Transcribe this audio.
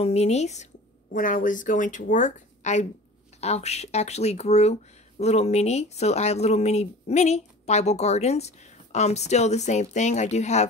Minis. When I was going to work, I actually grew little mini. So I have little mini, mini Bible gardens. Still the same thing. I do have